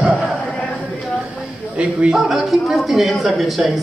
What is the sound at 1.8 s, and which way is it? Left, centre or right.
Speech, right.